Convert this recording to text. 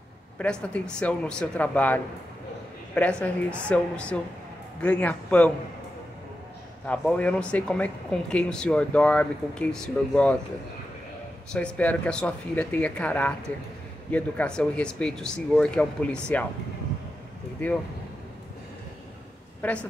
Presta atenção no seu trabalho. Presta atenção no seu ganha-pão. Tá bom? Eu não sei com quem o senhor dorme, com quem o senhor gosta. Só espero que a sua filha tenha caráter e educação e respeite o senhor, que é um policial. Entendeu? Presta